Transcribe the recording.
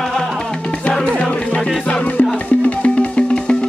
Sarunya.